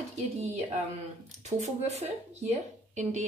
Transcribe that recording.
Ihr die Tofuwürfel hier in den